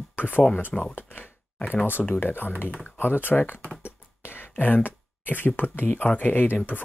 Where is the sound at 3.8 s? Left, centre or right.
Left.